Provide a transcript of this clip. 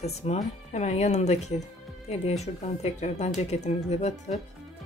Kısmı hemen yanındaki deliğe şuradan tekrardan ceketimizi batıp.